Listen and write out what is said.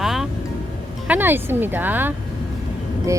하나 있습니다. 네.